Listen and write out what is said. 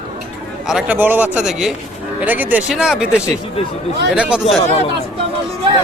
আর একটা বড় বাচ্চা দেখি, এটা কি দেশি না বিদেশি? এটা কত চাই?